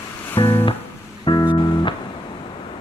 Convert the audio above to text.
(no speech)